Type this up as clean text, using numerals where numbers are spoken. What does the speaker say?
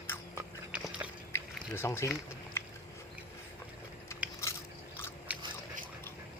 เหลือสองชิ้น